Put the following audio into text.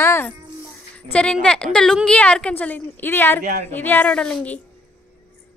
சரி, இந்த லுங்கி யாருக்குன்னு சொல்லி, இது யாரு? இது யாரோட லுங்கி?